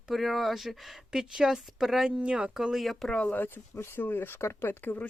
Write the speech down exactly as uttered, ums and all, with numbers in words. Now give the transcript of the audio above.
Пряжі. Під час прання, коли я прала цю шкарпетки вручну,